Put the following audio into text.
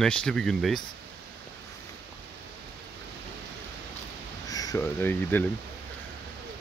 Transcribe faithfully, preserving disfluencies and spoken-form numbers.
Güneşli bir gündeyiz. Şöyle gidelim.